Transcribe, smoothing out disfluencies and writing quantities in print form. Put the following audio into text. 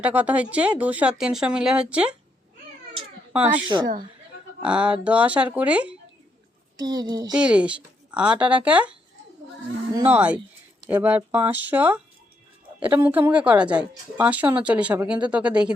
এটা কত হচ্ছে? 200 আর 300 মিলে হচ্ছে 500। আর 10 আর 20 30। 30। 8 আর 1 9। এবার 500, এটা মুখে মুখে করা যায়, 539 হবে, কিন্তু তোকে দেখি।